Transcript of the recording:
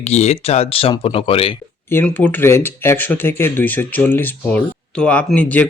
গিয়ে চার্জ সম্পন্ন করে। ইনপুট রেঞ্জ 100 থেকে 240 ভোল্ট। তো আপনি যে